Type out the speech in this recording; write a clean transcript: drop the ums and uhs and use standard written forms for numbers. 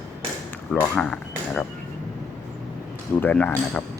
ร5นะครับ ดูด้านหน้านะครับ